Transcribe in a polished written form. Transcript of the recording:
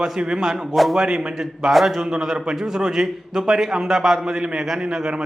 प्रवासी विमान गुरुवारी म्हणजे 12 जून 2025 रोजी दुपारी अहमदाबादमधील मेघानी नगरमध्ये.